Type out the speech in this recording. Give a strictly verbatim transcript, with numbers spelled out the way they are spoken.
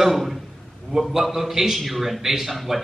What, what location you were in based on what.